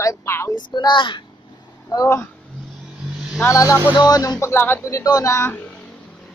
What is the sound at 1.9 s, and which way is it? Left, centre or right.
Speech, left.